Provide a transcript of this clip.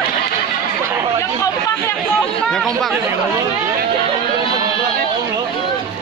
Yang kompak, yang kompak. Yang kompak.